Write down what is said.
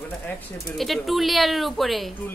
এটা 2 লেয়ারের উপরে।